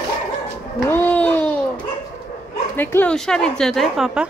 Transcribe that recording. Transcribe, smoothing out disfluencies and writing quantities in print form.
ಓ ನೆಕ್ಲ ಹುಷಾರಿಜ್ಜದೆ ಪಾಪ.